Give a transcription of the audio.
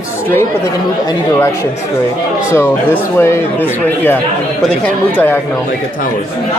Straight, but they can move any direction straight. So this way, this way, yeah. But they can't move diagonal. Like a tower.